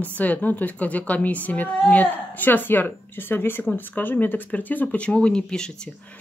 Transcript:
МСЭ, ну, то есть где комиссия, сейчас я 2 секунды скажу, медэкспертизу почему вы не пишете?